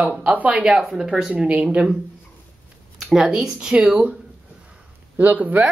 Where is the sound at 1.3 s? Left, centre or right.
Right.